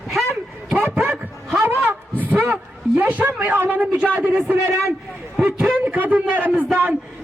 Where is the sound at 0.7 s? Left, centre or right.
Right.